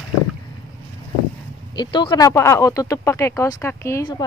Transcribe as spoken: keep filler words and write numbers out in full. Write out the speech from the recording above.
Itu kenapa A O tutup pakai kaos kaki supaya